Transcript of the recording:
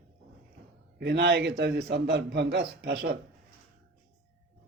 వినాయక చవితి సందర్భంగా స్పెషల్.